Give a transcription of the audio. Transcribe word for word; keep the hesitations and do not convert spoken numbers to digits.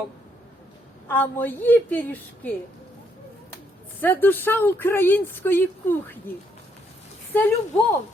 А мої пиріжки — це душа української кухні, це любов.